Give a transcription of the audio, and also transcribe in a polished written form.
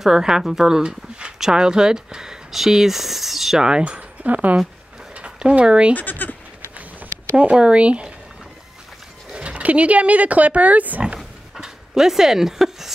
For half of her childhood. She's shy. Uh-oh. Don't worry. Don't worry. Can you get me the clippers? Listen.